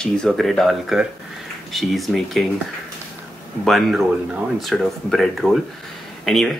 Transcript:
चीज़ वगैरह डालकर she is making bun roll now instead of bread roll. Anyway,